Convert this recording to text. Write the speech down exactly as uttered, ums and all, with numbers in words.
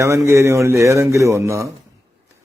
ഏവൻഗേലിയോനിൽ ഏതെങ്കിലും ഒന്ന്.